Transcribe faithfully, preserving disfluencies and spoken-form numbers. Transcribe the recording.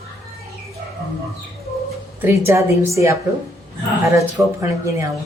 ત્રીજા દિવસે આપણો આ રચકો ફણકીને આવું.